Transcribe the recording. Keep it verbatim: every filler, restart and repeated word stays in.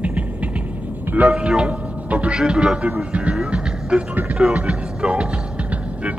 L'avion, objet de la démesure, destructeur des distances, est.